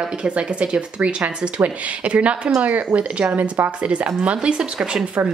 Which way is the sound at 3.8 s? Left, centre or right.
Right.